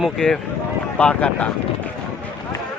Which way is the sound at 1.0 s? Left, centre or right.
Centre.